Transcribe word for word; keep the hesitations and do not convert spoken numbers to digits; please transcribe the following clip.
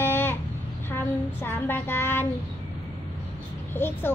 ธรรมสามประการ ภิกษุ